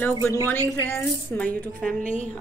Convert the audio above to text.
Hello, good morning friends, my YouTube family.